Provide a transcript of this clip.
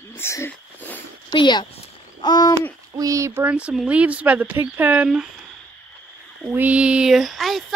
But yeah. We burned some leaves by the pig pen.